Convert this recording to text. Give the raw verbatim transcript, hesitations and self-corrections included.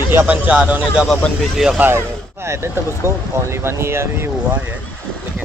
थी अपन चारों ने जब अपन पिछली दफ़ा आए थे आए थे तब उसको only one year ही हुआ है, लेकिन।